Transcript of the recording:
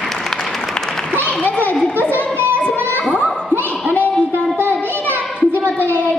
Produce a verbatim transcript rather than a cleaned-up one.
はい、まずは自己紹介をします。はい、オレンジ担当リーダー藤本弥生。